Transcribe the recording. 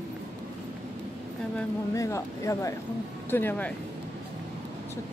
やばい、もう目がやばい、本当にやばい。ちょっ